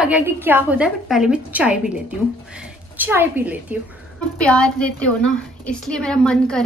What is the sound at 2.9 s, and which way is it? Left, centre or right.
A woman's voice, centre.